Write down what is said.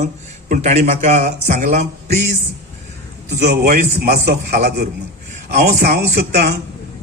पूण तांणी म्हाका सांगलां, प्लीज तुजो वॉयस मातसो फाला दवर म्हणून. हांव सांगूंक सोदतां.